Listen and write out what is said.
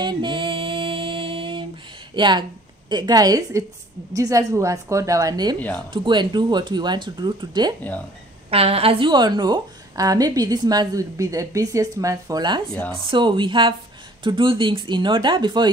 Name. Yeah, guys, it's Jesus who has called our name to go and do what we want to do today. As you all know, maybe this month will be the busiest month for us. So we have to do things in order before.